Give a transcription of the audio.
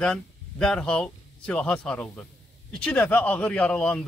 Dərhal silaha sarıldı. İki dəfə ağır yaralandı.